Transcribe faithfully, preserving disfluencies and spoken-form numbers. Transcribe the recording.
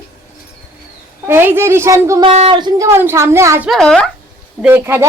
এই যে রিশান কুমার, রিশান কুমার, তুমি সামনে আসবে বাবা, দেখা।